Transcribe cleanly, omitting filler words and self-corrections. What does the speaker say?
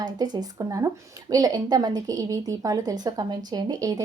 అయితే చేసుకున్నాను. వీళ్ళు ఎంతమందికి ఇవి దీపాలు తెలుసో కమెంట్ చేయండి.